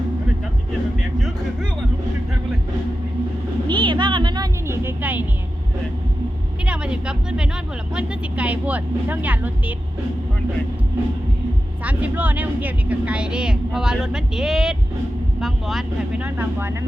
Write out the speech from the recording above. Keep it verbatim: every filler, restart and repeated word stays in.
ก็เลยจับจีเพียสมันแดงเยอะคือคือว่าลุกขึ้นทางมาเลย นี่พากันมานอนอยู่นี่ใกล้ๆนี่ ที่แรกมันจะกลับขึ้นไปนอนผลลำเพิ่นคือสิไกลโพดต้องยานรถติด บ้านไป สามสิบโลในกรุงเทพนี่ก็ไกลเด้เพราะว่ารถมันติด บางบอนไปไปนอนบางบอนนำ